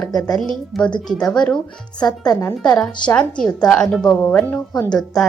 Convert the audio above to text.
ಮಾರ್ಗದಲ್ಲಿ ಬದುಕಿದವರು ಸತ್ತ ನಂತರ ಶಾಂತಿಯುತ ಅನುಭವವನ್ನು ಹೊಂದುತ್ತಾರೆ.